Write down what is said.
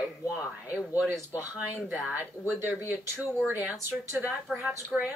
Why? What is behind that? Would there be a two-word answer to that, perhaps, Graham?